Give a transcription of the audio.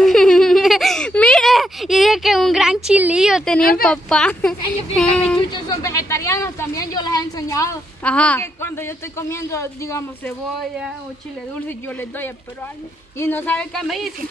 Mire, y dije que un gran chilillo tenía el papá. Mis chuchos son vegetarianos también, yo les he enseñado. Ajá. Porque cuando yo estoy comiendo, digamos, cebolla o chile dulce, yo les doy a probar. Y no sabe qué me dice.